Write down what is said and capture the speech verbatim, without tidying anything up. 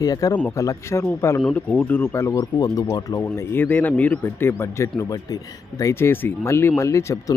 ఎకరం ఒక లక్ష రూపాయల నుండి కోటి రూపాయల వరకు అందుబాటులో ఉన్నాయి. ఏదైనా మీరు పెట్టే బడ్జెట్ను బట్టి. దయచేసి మళ్ళీ మళ్ళీ చెప్తున్నా.